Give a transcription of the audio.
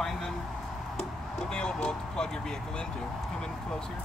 Find them available to plug your vehicle into. Come in close here.